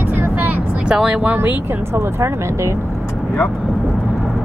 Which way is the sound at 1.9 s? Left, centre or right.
Right.